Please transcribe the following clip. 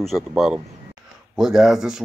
At the bottom. Well, guys, this